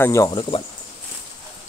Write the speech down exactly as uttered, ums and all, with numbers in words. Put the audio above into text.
Hàng nhỏ nữa các bạn.